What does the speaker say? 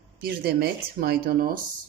Bir demet maydanoz.